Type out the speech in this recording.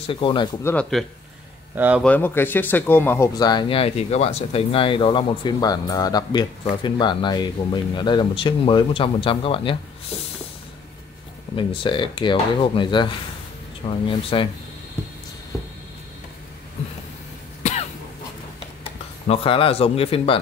Seiko này cũng rất là tuyệt. Với một cái chiếc Seiko mà hộp dài như này thì các bạn sẽ thấy ngay đó là một phiên bản đặc biệt, và phiên bản này của mình đây là một chiếc mới 100% các bạn nhé. Mình sẽ kéo cái hộp này ra cho anh em xem. Nó khá là giống cái phiên bản.